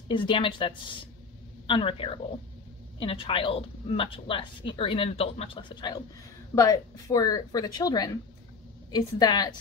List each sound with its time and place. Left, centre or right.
0.1 s a woman's voice: left